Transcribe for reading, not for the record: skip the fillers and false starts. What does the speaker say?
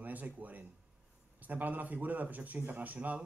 Compromesa i coherent. Estem parlant d'una figura de projecció internacional.